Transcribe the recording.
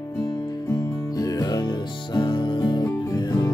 They hung a sign up in